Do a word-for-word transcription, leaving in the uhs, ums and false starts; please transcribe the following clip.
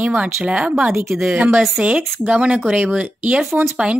நினைவாற்றலை பாதிக்குது. Number six, கவனக்குறைவு. Earphones பயன்.